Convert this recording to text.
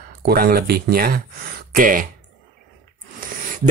Kurang lebihnya. Oke.